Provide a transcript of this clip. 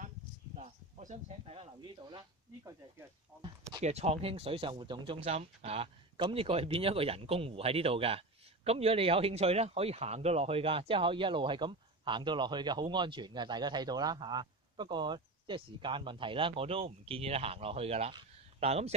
嗱，我想請大家留意呢度啦，呢個就係叫創興水上活動中心啊。咁呢個係變咗一個人工湖喺呢度嘅。咁如果你有興趣咧，可以行到落去㗎，即係可以一路係咁行到落去嘅，好安全嘅，大家睇到啦嚇。不過即係時間問題啦，我都唔建議你行落去㗎啦。嗱，咁。